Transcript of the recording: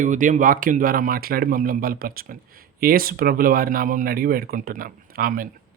ఈ ఉదయం వాక్యం ద్వారా మాట్లాడి మమ్మల్ని బలపరచమని యేసు ప్రభుల వారి నామం అడిగి వేడుకుంటున్నాం. ఆమెన్.